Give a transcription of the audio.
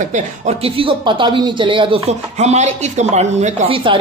सकते हैं और किसी को पता भी नहीं चलेगा। दोस्तों हमारे इस कंपार्टमेंट में काफी सारी।